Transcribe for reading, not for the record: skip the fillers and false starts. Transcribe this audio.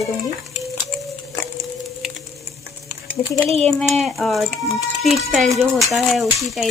दूंगी। बेसिकली ये मैं स्ट्रीट स्टाइल जो होता है उसी टाइप।